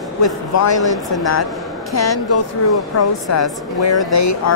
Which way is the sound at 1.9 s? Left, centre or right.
Left.